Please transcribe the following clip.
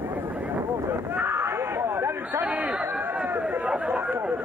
Gyerünk, Sanyi!